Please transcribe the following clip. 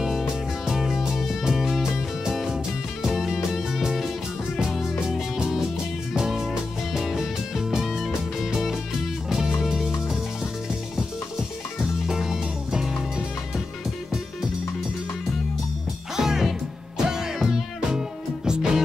High time.